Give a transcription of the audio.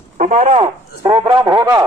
हमारा प्रोग्राम होगा।